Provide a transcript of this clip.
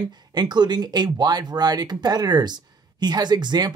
including a wide variety of competitors. He has examples.